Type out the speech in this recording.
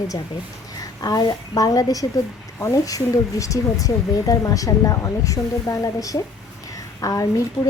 যাবে। আর বাংলাদেশে তো অনেক সুন্দর বৃষ্টি হচ্ছে, ওয়েদার মাশাআল্লাহ অনেক সুন্দর বাংলাদেশে। আর মিরপুরে।